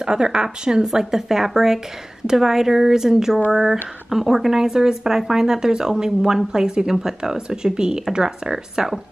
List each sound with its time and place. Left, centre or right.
0.0 s a woman's voice: right